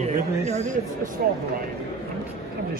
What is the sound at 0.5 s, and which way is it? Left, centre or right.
Speech, right.